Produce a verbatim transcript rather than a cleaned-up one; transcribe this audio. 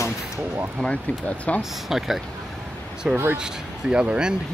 Four. I don't think that's us. Okay, so we've reached the other end.